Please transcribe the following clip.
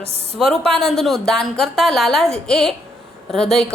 સ્વરૂપાનંદનું દાન કરતા લાલા એ હૃદય.